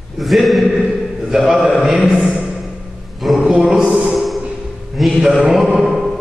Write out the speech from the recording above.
Then the other names, Prochorus, Nicanor,